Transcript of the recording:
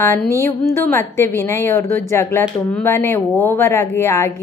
ನಿಮ್ಮದು ಮತ್ತು ವಿನಯ್ ಅವ್ರದ್ದು ಜಗಳ ತುಂಬಾ ಓವರಾಗಿ ಆಗಿ.